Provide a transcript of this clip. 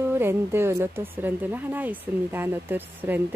로터스랜드는 하나 있습니다. 로터스랜드.